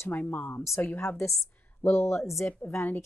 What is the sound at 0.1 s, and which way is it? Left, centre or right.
Speech, left.